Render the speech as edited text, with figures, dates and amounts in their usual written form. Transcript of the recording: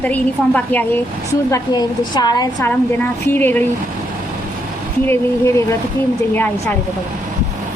तरी युनिफॉर्म बाकी आहे, शूज बाकी आहे. म्हणजे शाळा शाळा म्हणजे ना फी वेगळी, फी वेगळी, हे वेगळं, किती म्हणजे हे आहे शाळेचं बघा.